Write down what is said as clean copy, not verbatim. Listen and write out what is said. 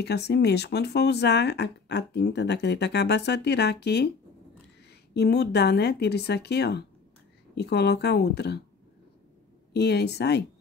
Fica assim mesmo. Quando for usar a tinta da caneta acabar, é só tirar aqui e mudar, né? Tira isso aqui, ó, e coloca outra. E é isso aí.